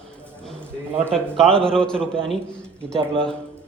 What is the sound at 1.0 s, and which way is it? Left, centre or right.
Speech, centre.